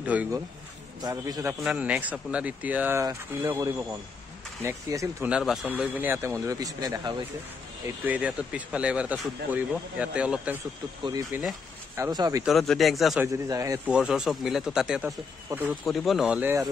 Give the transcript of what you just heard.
হৈ গ'ল। তাৰপিছত আপোনাৰ নেক্সট আপোনাৰ এতিয়া কি লৈ কৰিব কোন নেক্সট কি আছিল, ধূনাৰ বাচন লৈ পিনে ইয়াতে মন্দিৰৰ পিছপিনে দেখা পাইছে এইটো এৰিয়াটোত পিছফালে এবাৰ এটা শ্বুট কৰিব। ইয়াতে অলপ টাইম শ্বুট টুট কৰি পিনে আৰু চাওঁ ভিতৰত যদি এডজাষ্ট হয়, যদি জেগাখিনি পোহৰ চোহৰ চব মিলে, তো তাতে এটা ফটোশ্বুট কৰিব, নহ'লে আৰু।